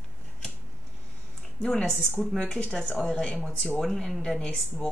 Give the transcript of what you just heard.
Nun, es ist gut möglich, dass eure Emotionen in der nächsten Woche